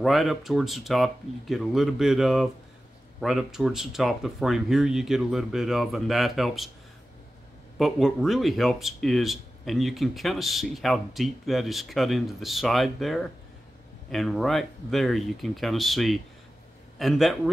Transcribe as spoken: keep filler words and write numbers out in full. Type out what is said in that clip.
Right up towards the top, you get a little bit of, right up towards the top of the frame here, you get a little bit of, and that helps. But what really helps is, and you can kind of see how deep that is cut into the side there, and right there you can kind of see, and that